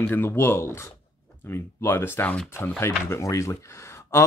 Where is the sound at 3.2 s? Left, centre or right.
Left.